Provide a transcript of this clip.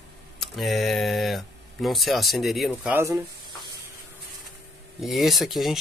Não se acenderia no caso, né? E esse aqui a gente